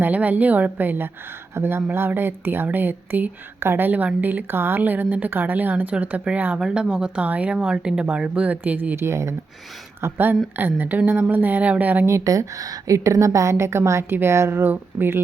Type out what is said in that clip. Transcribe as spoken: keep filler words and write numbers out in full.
എന്നാലും വലിയ കുഴപ്പമില്ല. അപ്പോൾ നമ്മളവിടെ എത്തി. അവിടെ എത്തി കടൽ വണ്ടിയിൽ കാറിലിരുന്നിട്ട് കടൽ കാണിച്ചു കൊടുത്തപ്പോഴേ അവളുടെ മുഖത്ത് ആയിരം വാൾട്ടിന്റെ ബൾബ് കത്തിയ ചിരിയായിരുന്നു. അപ്പം എന്നിട്ട് പിന്നെ നമ്മൾ നേരെ അവിടെ ഇറങ്ങിയിട്ട് ഇട്ടിരുന്ന പാൻറ്റൊക്കെ മാറ്റി വേറൊരു വീട്ടിൽ.